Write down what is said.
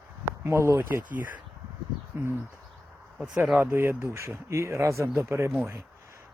Молотять їх. Оце радує душу. І разом до перемоги.